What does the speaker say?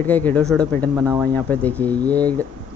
का एक head shoulder pattern बना हुआ है। यहाँ पे देखिए ये।